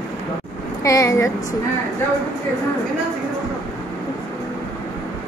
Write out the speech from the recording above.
হ্যাঁ যাচ্ছি। হ্যাঁ যাও।